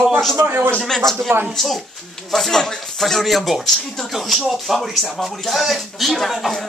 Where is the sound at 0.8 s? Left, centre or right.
Centre.